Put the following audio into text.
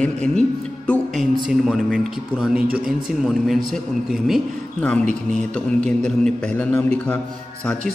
Any two ancient monument की पुराने जो एंशिएंट मॉन्यूमेंट्स हैं उनके हमें नाम लिखने हैं। तो उनके अंदर हमने पहला नाम लिखा सांची।